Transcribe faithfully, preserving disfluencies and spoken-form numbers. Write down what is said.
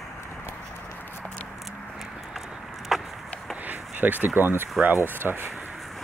She likes to go on this gravel stuff.